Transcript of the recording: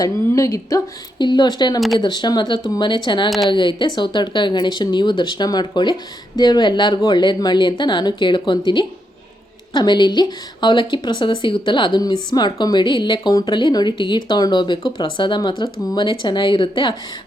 ತಣ್ಣಗಿತ್ತು. ಇಲ್ಲೂ ಅಷ್ಟೇ ನಮಗೆ ದರ್ಶನ ಮಾತ್ರ ತುಂಬಾ ಚೆನ್ನಾಗಾಗೈತೆ. ಸೌತಡ್ಕ ಗಣೇಶನ್ ನೀವು ದರ್ಶನ ಮಾಡ್ಕೊಳ್ಳಿ. ದೇವರು ಎಲ್ಲರಿಗೂ ಒಳ್ಳೇದು ಮಾಡಲಿ ಅಂತ ನಾನು ಕೇಳ್ಕೊತೀನಿ. ಆಮೇಲೆ ಇಲ್ಲಿ ಅವಲಕ್ಕಿ ಪ್ರಸಾದ ಸಿಗುತ್ತಲ್ಲ, ಅದನ್ನು ಮಿಸ್ ಮಾಡ್ಕೊಬೇಡಿ. ಇಲ್ಲೇ ಕೌಂಟ್ರಲ್ಲಿ ನೋಡಿ ಟಿಕೆಟ್ ತೊಗೊಂಡು ಹೋಗ್ಬೇಕು. ಪ್ರಸಾದ ಮಾತ್ರ ತುಂಬಾ ಚೆನ್ನಾಗಿರುತ್ತೆ.